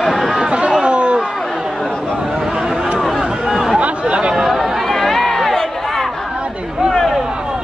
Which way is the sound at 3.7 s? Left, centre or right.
Right.